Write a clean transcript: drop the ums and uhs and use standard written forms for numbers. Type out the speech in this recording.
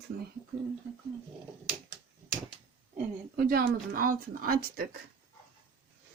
Yakıyoruz. Evet, ocağımızın altını açtık.